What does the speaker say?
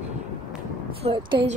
Voor deze.